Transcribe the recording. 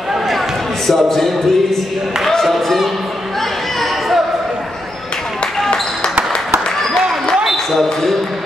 Subs in, please. Subs in. Subs in.